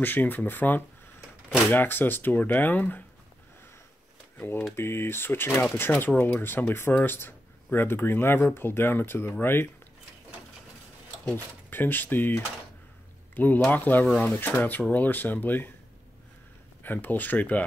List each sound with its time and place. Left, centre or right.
0.0 s speech: left
4.4 s speech: left
11.3 s speech: left
14.0 s speech: centre
14.3 s speech: left
16.8 s speech: left